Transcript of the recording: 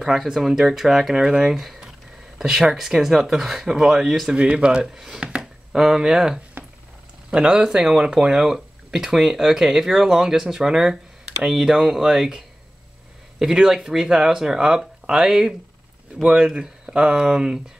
Practice on dirt track and everything. The Sharkskin's not what it used to be, but yeah. Another thing I want to point out if you're a long distance runner and you don't like, if you do like 3,000 or up, I would